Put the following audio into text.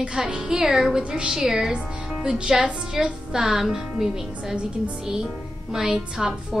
Cut hair with your shears with just your thumb moving. So as you can see, my top four.